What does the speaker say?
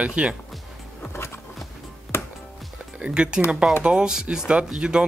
Right here. Good thing about those is that you don't